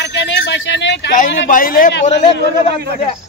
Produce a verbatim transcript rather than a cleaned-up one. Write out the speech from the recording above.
नाही, बशा नाही. काही नाही, बाईले पोरले कोणाला आतमध्ये.